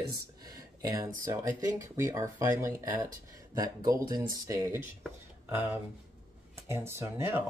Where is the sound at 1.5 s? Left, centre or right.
Right.